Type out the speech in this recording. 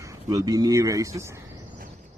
Will be knee raises.